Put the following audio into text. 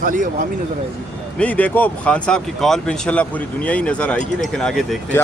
खाली अवामी नजर आएगी? नहीं, देखो, खान साहब की कॉल पे इंशाल्लाह पूरी दुनिया ही नजर आएगी, लेकिन आगे देखते हैं।